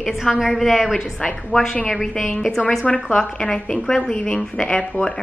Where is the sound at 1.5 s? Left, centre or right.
Centre.